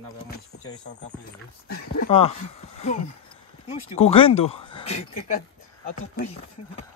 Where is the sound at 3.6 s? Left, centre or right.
Centre.